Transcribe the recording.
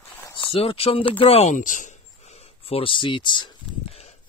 Search on the ground for seeds.